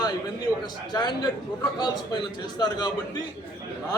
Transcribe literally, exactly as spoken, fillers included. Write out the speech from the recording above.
ఇవన్నీ ఒక standard protocols పైన చేస్తారు కాబట్టి.